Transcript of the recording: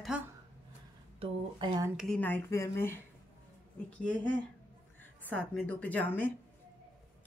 था तो अयान के लिए नाइट वेयर में एक ये है, साथ में दो पिजामे।